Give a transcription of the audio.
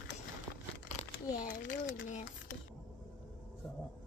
Yeah, really nasty. So.